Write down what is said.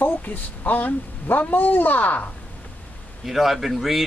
Focused on the moolah. You know, I've been reading.